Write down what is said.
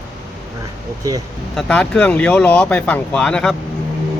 โอเค สตาร์ทเครื่องเลี้ยวล้อไปฝั่งขวานะครับ